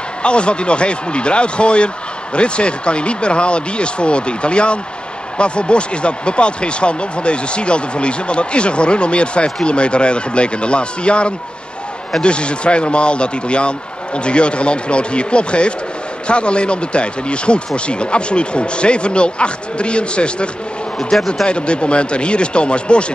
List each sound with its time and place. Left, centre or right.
0.2 s speech: left
21.1 s speech: centre
21.5 s speech: left